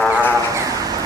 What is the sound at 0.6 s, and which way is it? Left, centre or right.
Vehicle, right.